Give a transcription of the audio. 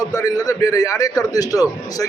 ಜವಾಬ್ದಾರಿ ಇಲ್ಲದೆ ಬೇರೆ ಯಾರೇ ಕರೆದಿಷ್ಟು.